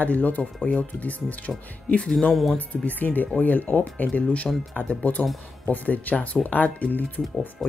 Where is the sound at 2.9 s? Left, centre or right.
Left.